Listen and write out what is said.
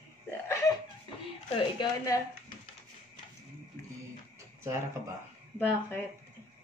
Oh, ikaw na. Sara ka ba? Bakit?